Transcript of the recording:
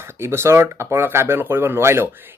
এই বছৰত আপোনালোকে আবেদন কৰিব নোৱাৰিলেও।